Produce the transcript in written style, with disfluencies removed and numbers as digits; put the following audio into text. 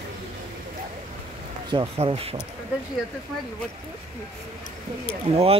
Все, хорошо. Подожди, а ты смотри, вот пушки. Ну,